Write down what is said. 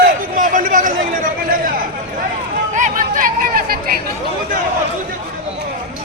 మా బండి.